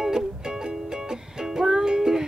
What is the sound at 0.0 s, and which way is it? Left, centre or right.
Music, centre.